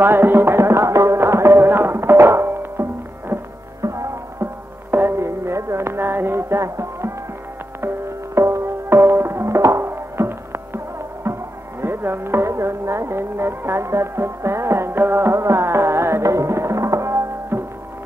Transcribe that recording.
मेरो नहीं।